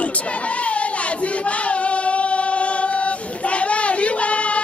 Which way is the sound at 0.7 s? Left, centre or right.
Left.